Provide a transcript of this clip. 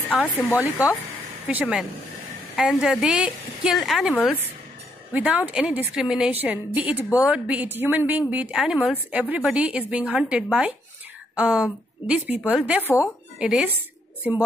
Are symbolic of fishermen, and they kill animals without any discrimination, be it bird, be it human being, be it animals, everybody is being hunted by these people. Therefore, it is symbolic.